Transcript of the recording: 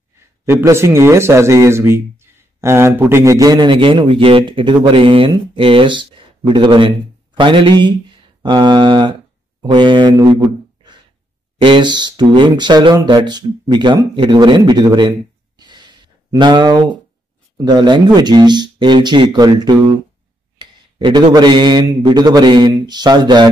replacing S as ASB and putting again and again, we get a to the power n S b to the power n. Finally, when we put S to m epsilon, that's become a to the power n b to the power n. Now the language is LG equal to a to the power n b to the power n such that